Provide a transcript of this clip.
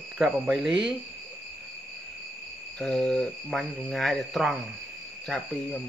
គ្រាប់8លីបាញ់ចម្ងាយដែលត្រង់ចាប់ពី